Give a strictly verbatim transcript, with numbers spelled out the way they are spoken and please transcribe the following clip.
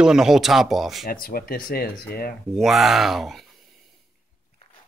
Peeling the whole top off. That's what this is, yeah. Wow.